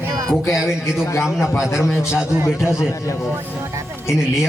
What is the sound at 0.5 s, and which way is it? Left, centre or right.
Speech, centre.